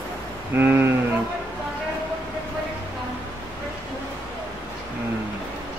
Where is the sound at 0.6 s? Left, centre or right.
Right.